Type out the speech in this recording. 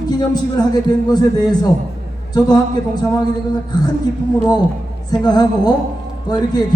기념식을 하게 된 것에 대해서 저도 함께 동참하게 된 것을 큰 기쁨으로 생각하고 또 이렇게.